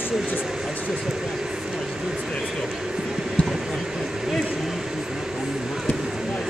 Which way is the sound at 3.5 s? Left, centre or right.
Centre.